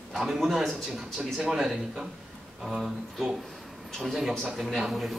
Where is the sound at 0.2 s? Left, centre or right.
Centre.